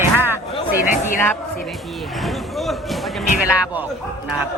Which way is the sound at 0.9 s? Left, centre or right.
Left.